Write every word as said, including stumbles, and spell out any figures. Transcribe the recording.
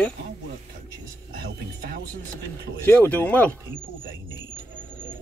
Our work coaches are helping thousands of employers Yeah, we're doing well. People they need.